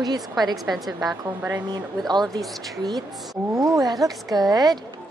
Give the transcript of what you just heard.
Muji is quite expensive back home, but I mean, with all of these treats. Ooh, that looks good.